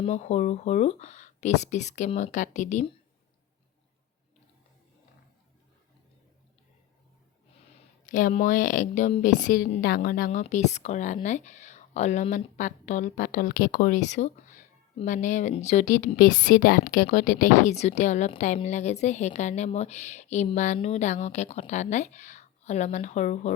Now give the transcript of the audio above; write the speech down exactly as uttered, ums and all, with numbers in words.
মই সৰু সৰু পিচ পিচকৈ মই কাটি দিম। এয়া মই একদম বেছি ডাঙৰ ডাঙৰ পিচ কৰা নাই, অলপমান পাতল পাতলকৈ কৰিছোঁ। মানে যদি বেছি ডাঠকৈ কৰে তেতিয়া সিজোতে অলপ টাইম লাগে যে, সেইকাৰণে মই ইমানো ডাঙৰকৈ কটা নাই, অলপমান সৰু সৰু।